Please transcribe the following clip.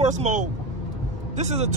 Mode. This is a